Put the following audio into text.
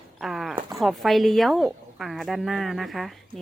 ขอบไฟเลี้ยวด้านหน้านะคะ